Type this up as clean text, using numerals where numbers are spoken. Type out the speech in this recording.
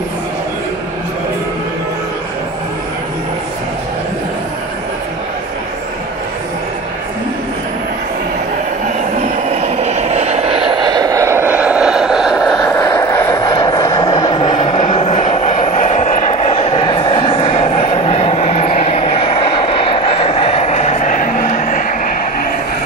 (no speech)